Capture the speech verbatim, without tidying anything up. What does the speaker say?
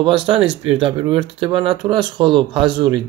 ის პირდაპირ უერთდება ნათურას, ხოლო ფაზური.